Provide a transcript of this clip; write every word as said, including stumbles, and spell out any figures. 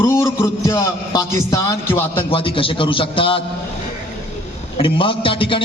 क्रूर कृत्य पाकिस्तान किंवा आतंकवादी कसे करू शकतात? आणि मग त्या ठिकाणी.